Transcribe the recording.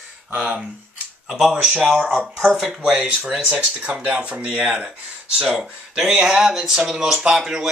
Above a shower are perfect ways for insects to come down from the attic. So there you have it, some of the most popular ways.